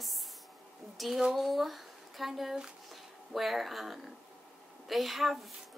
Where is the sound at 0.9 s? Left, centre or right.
Centre.